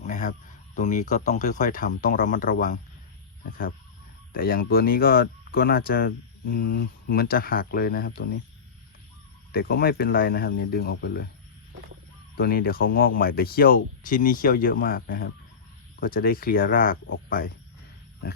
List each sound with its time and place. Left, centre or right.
0.0 s a sound: left
0.8 s speech: left
4.3 s speech: left
9.5 s speech: left
12.4 s speech: left